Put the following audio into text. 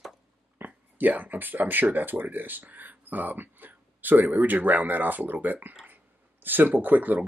Yeah, I'm sure that's what it is. So anyway, we just round that off a little bit. Simple, quick little